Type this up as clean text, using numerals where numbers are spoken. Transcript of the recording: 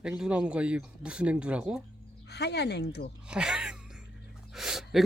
앵두나무가 이게 무슨 앵두라고? 하얀 앵두.